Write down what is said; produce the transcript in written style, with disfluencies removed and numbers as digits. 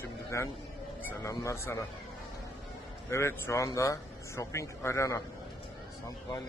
Şimdiden selamlar sana. Evet, şu anda Shopping Arena. St. Gallen.